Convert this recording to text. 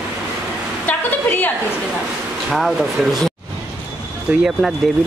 चाकू तो फ्री आती है इसके साथ। हाँ वो तो फ्री। तो ये अपना देवी।